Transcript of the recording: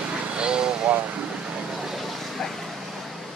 Oh, wow.